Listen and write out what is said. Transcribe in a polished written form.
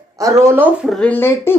A role of relative.